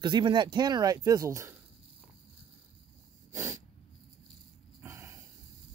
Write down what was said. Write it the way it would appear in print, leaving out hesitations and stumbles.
Because even that tannerite fizzled.